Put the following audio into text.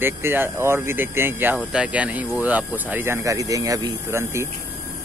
और भी देखते हैं क्या होता है क्या नहीं, वो आपको सारी जानकारी देंगे अभी तुरंत ही।